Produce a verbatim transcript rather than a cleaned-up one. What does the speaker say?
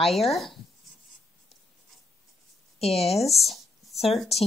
Is thirteen.